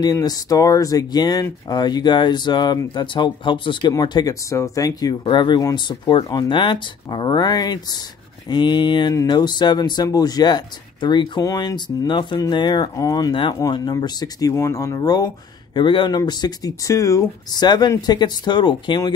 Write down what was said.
In the stars again. You guys, that's helps us get more tickets, so thank you for everyone's support on that. All right, and no 7 symbols yet. 3 coins, nothing there on that one. Number 61 on the roll. Here we go, number 62. 7 tickets total. Can we